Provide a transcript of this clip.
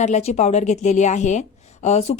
नारळाची पावडर घेतलेली आहे. सुकी.